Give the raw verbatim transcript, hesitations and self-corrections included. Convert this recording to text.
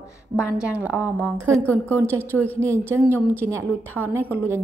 បានយ៉ាងល្អហ្មង។ ឃើញកូនកូនចេះជួយគ្នាអញ្ចឹង ខ្ញុំជាអ្នកលួចថតនេះក៏លួច។